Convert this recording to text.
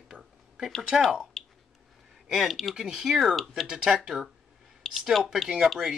Paper towel. And you can hear the detector still picking up radio.